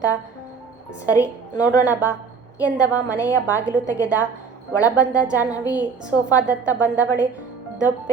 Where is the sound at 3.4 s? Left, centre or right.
Centre.